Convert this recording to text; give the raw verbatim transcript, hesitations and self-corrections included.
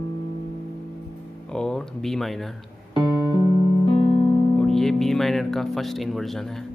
और B minor, और ये बी माइनर का फर्स्ट इन्वर्जन है।